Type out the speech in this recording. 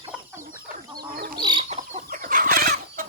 (no speech)